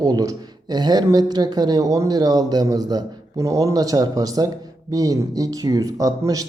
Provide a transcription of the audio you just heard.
Olur. Her metrekareye 10 lira aldığımızda bunu 10 ile çarparsak 1260.